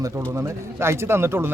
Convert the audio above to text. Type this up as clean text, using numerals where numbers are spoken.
തന്നിട്ടുള്ളൂ എന്നാണ്, അയച്ചു തന്നിട്ടുള്ളൂ.